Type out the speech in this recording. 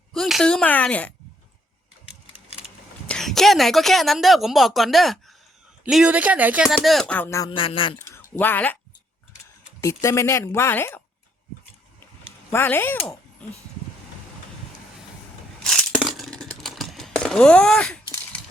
เพิ่งซื้อมาเนี่ย แค่ไหนก็แค่นั้นเด้อผมบอกก่อนเด้อ รีวิวได้แค่ไหนแค่นั้นเด้ออ้าวนานนานนานว่าแล้ว ติดได้ไม่แน่นว่าแล้ว ว่าแล้ว โอ้ย